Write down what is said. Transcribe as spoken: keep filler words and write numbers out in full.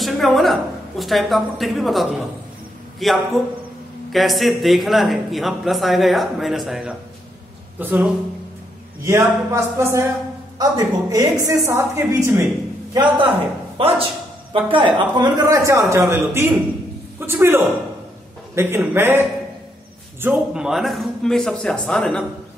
Question में आऊंगा ना उस टाइम तो आपको ट्रिक भी बता दूंगा कि आपको कैसे देखना है कि यहां प्लस आएगा या माइनस आएगा। तो सुनो, ये आपके पास प्लस आया। अब देखो एक से सात के बीच में क्या आता है, पांच, पक्का है। आपको मन कर रहा है चार, चार ले लो, तीन, कुछ भी लो, लेकिन मैं जो मानक रूप में सबसे आसान है ना।